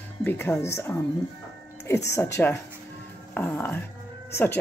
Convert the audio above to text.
because it's such a